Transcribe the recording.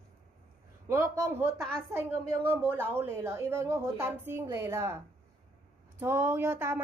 我講好大聲咁樣，我冇鬧你啦，因為我好擔心你啦。仲有大。